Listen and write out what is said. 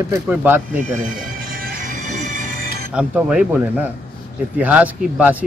पे कोई बात नहीं करेगा। हम तो वही बोले ना, इतिहास की बासी।